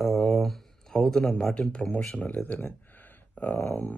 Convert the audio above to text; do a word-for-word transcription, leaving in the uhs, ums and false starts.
ಹೌದು, ನಾನು ಮಾರ್ಟಿನ್ ಪ್ರಮೋಷನಲ್ಲಿದ್ದೇನೆ.